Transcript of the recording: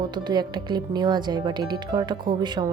তো দু একটা ক্লিপ নেওয়া যায়, বাট এডিট করাটা খুবই সমস্যা।